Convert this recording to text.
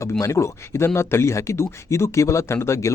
ಅಭಿಮಾನಿಗಳು ಇದನ್ನ ತಳ್ಳಿ ಹಾಕಿದ್ದು, ಇದು ಕೇವಲ ತಂಡದ ಗೆಲುವು.